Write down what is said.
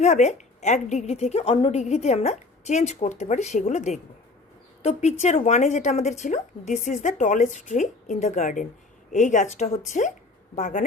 কীভাবে এক ডিগ্রি থেকে অন্য ডিগ্রিতে আমরা চেঞ্জ করতে পারি, সেগুলো দেখব। তো পিকচার ওয়ানে যেটা আমাদের ছিল, "This is the tallest tree in the garden." এই গাছটা হচ্ছে বাগানের।